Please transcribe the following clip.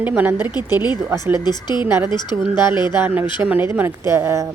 మనందరికీ తెలియదు అసలు దిష్టి నరదిష్టి ఉందా లేదా అన్న విషయం అనేది మనకు.